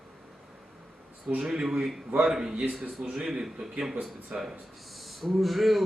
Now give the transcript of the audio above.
Служили вы в армии? Если служили, то кем по специальности? Служил.